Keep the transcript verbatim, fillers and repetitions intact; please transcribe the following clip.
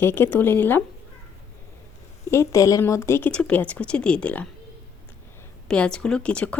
ছেঁকে তুলে নিলাম। এই তেলের মধ্যেই কিছু পেঁয়াজ কুচি দিয়ে দিলাম। পেঁয়াজগুলো কিছুক্ষণ।